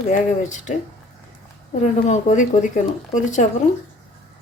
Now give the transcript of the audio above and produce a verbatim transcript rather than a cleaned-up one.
வேக வச்சுட்டு ஒரு ரெண்டு மூணு கொதி கொதிக்கணும். கொதித்த அப்புறம்.